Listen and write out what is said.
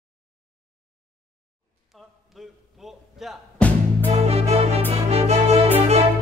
1, 2, 3, 4.